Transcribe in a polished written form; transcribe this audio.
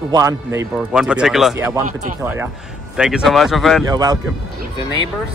One neighbor. One particular? Yeah, one particular, yeah. Thank you so much, my friend. You're welcome. The neighbors?